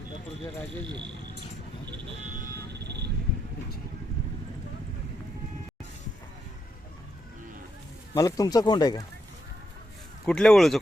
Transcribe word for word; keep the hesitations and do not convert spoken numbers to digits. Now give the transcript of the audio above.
मालक, तुमचा कोण आहे का? कुठल्या वळूचं?